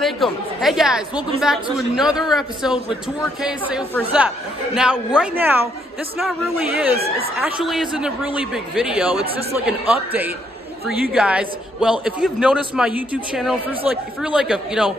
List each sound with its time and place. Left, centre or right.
0.0 s a man's voice: centre